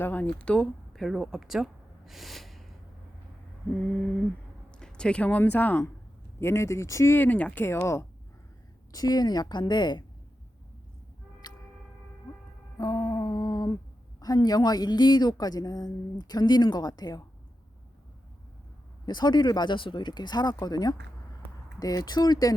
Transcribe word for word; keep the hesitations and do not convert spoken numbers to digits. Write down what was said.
올라간 잎도 별로 없죠. 음, 제 경험상 얘네들이 추위에는 약해요. 추위에는 약한데 어, 한 영하 일, 이 도까지는 견디는 것 같아요. 서리를 맞았어도 이렇게 살았거든요. 근데 추울 때는